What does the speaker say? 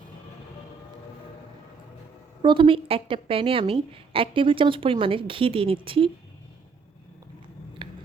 প্রথমে একটা প্যানে আমি 1 টেবিল চামচ পরিমাণের ঘি দিয়ে নিচ্ছি।